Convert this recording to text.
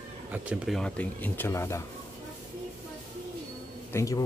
At syempre yung ating enchilada. Thank you.